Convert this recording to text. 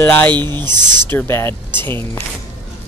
Lijsterbetting.